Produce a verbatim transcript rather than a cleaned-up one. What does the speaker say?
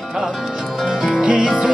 Qui